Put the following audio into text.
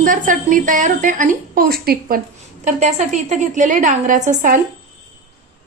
सुंदर चटणी तयार होते आणि पौष्टिक पण. तर त्यासाठी इथं घेतलेले डांगराचं साल.